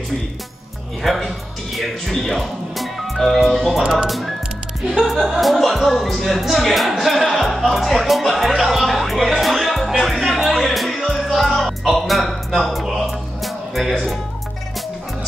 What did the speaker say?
距离，你还有一点距离哦。公馆到古亭，公馆到古亭很近哎，公馆还到两站而已。好，那我了，那应该是我。